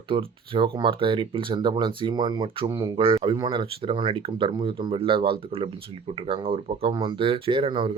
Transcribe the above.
மருத்துவர் சிவகுமார் தயாரிப்பில் செந்தமிழன் சீமான் மற்றும் உங்கள் அபிமான நட்சத்திரங்கள் நடிக்கும் தர்மயுத்தம் வெல்ல வாழ்த்துக்கள் அப்படின்னு சொல்லி போட்டிருக்காங்க. ஒரு பக்கம் வந்து சேரன் அவர்கள்.